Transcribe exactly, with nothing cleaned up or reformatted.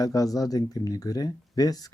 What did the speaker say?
Gazlar denklemine göre V.